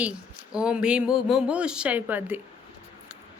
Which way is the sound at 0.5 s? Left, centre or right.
Centre.